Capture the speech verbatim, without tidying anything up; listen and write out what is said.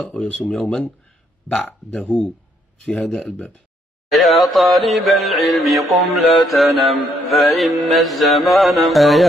ويصوم يوما بعده في هذا الباب. يا طالب العلم قم لا تنم، فإن الزمان.